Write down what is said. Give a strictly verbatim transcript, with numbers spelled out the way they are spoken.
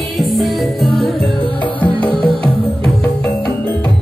Segara.